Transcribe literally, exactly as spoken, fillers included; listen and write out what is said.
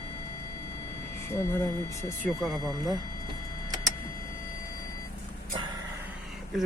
Şu an herhangi bir ses yok arabamda.